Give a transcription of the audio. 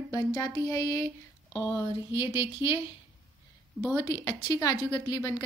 बन जाती है ये। और ये देखिए बहुत ही अच्छी काजू कतली बनकर।